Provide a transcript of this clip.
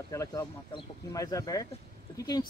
A tela aqui é uma tela um pouquinho mais aberta. O que que a gente